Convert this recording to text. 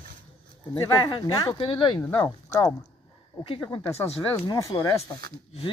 Você vai arrancar? Nem toquei nele ainda, não, calma. O que que acontece? Às vezes, numa floresta,